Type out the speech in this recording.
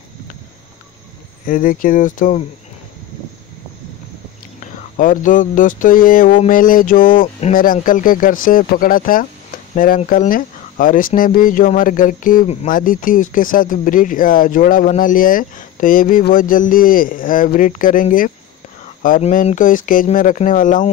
ये देखिए दोस्तों। और दोस्तों ये वो मेल है जो मेरे अंकल के घर से पकड़ा था मेरे अंकल ने, और इसने भी जो हमारे घर की मादी थी उसके साथ ब्रीड जोड़ा बना लिया है। तो ये भी बहुत जल्दी ब्रीड करेंगे और मैं इनको इस केज में रखने वाला हूँ।